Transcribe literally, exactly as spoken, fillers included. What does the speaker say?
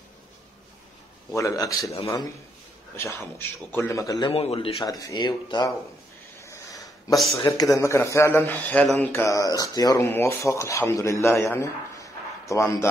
ولا الاكس الامامي ما شحموش، وكل ما اكلمه يقول لي مش عارف إيه وبتاع. بس غير كده المكنه فعلا فعلا كاختيار موفق الحمد لله يعني. طبعا ده.